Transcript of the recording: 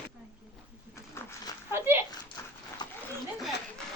Hadi.